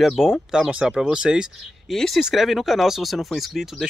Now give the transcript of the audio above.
É bom, tá? Mostrar pra vocês. E se inscreve no canal se você não for inscrito, deixa